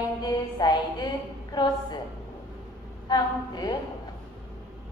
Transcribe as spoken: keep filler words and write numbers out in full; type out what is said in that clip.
Side, cross, 카운트.